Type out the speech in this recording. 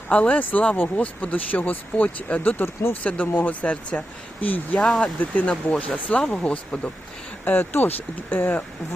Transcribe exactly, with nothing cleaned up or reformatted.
Але слава Господу, що Господь доторкнувся до мого серця, і я дитина Божа. Слава Господу! Тож,